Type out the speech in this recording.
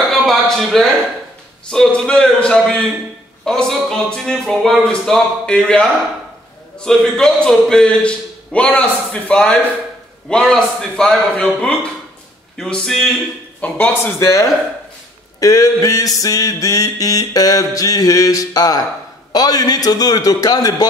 Welcome back, children. So today we shall be also continuing from where we stopped area. So if you go to page 165 of your book, you will see some boxes there. A, B, C, D, E, F, G, H, I. All you need to do is to count the boxes.